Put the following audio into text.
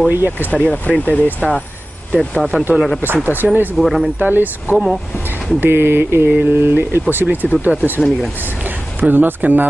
Ella que estaría al frente de esta, tanto de las representaciones gubernamentales como del posible Instituto de Atención a Migrantes? Pues más que nada.